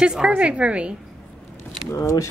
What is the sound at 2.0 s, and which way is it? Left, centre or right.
Speech, left.